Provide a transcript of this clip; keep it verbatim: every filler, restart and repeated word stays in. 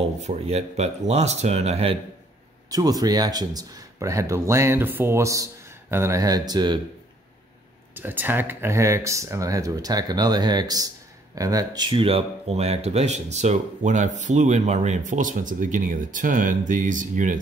For it yet, but last turn I had two or three actions, but I had to land a force, and then I had to attack a hex, and then I had to attack another hex, and that chewed up all my activations. So when I flew in my reinforcements at the beginning of the turn, these units